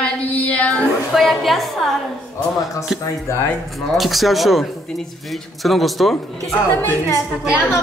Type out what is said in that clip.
Maria. Foi a Piaçara. Ó, uma calça tie-dye. Nossa, O que você achou? Com tênis verde. Você não gostou? Porque você também, né? Tá É a